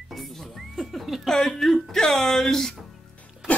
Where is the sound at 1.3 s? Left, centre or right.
Centre.